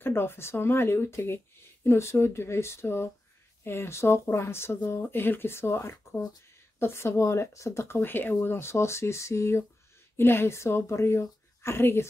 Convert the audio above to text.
Ka dhoofay Soomaaliya u tegay inuu soo duceysto, soo quraansado, ehelkii soo arko, dad saboole sadaqa waxay awoodaan soo siisiiyo, Ilaahay soo baryo, carrigii.